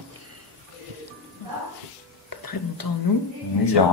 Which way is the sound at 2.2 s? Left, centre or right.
Left.